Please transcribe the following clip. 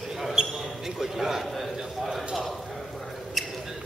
免过桥啊。